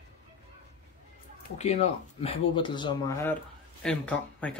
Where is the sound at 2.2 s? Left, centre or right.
Centre.